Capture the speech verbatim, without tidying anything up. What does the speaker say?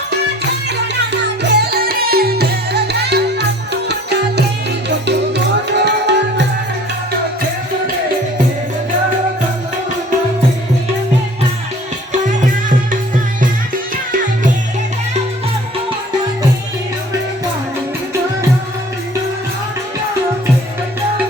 છેડોના ખેલ રે, ઘેર જાવું ગમતું નથી. અમે પાણી ભર્યા વિના આવ્યા, ઘેર જાવું ગમતું નથી. પાણી ભર્યા.